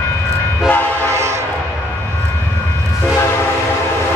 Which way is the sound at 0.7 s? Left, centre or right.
Left.